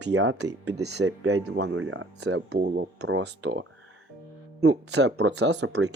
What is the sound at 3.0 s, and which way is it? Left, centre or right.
Speech, right.